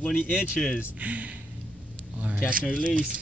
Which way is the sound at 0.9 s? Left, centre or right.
Right.